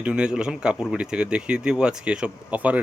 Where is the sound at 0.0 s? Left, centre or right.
Centre.